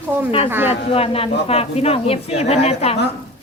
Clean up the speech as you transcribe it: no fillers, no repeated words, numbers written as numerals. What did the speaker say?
คมนะคะ ถ้าเสียจวนนั่นฝากพี่น้อง FC เพิ่นนะจ๊ะ